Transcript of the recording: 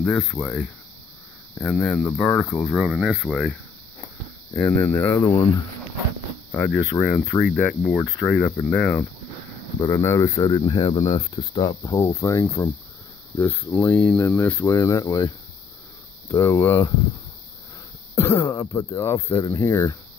This way, and then the vertical's running this way, and then the other one I just ran 3 deckboards straight up and down, but I noticed I didn't have enough to stop the whole thing from just leaning this way and that way. So I put the offset in here.